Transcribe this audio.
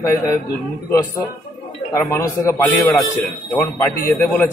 তাই তাদের দুর্নীতিগ্রস্ত, তারা মানুষ থেকে পালিয়ে বেড়াচ্ছিলেন। যখন পার্টি যেতে বলেছে।